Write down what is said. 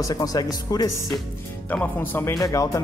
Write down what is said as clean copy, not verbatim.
Você consegue escurecer. Então é uma função bem legal também.